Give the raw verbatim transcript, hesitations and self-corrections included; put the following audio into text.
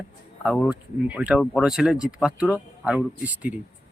আর ওর ওইটা ওর বড় ছেলে জিৎ পাত্র আর ওর স্ত্রী।